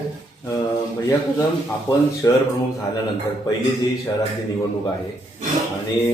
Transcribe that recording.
भैया कदम, आपण शहर प्रमुख झाल्यानंतर पहिलीच ही शहरातली निवडणूक आहे आणि.